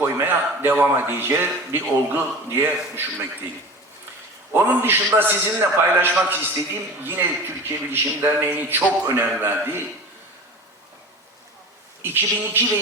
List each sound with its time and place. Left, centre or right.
0.0 s a man's voice: right
4.5 s a man's voice: right
12.0 s a man's voice: right